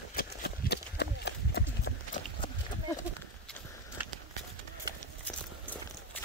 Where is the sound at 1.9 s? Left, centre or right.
Left.